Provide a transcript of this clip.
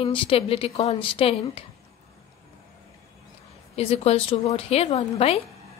Instability constant is equals to what here? 1 by